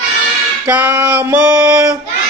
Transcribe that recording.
काम.